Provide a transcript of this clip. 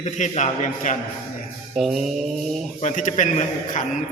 ประเทศลาวเวียงจันทน์เนี่ย โอ้ ก่อนที่จะเป็นเมืองขุขันธ์